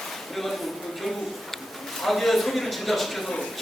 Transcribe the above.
그래가지고 결국 가계 소비를 진작시켜서.